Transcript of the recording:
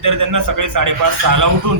विद्यार्थ्यांना सकाळी 5:30-6ला उठून.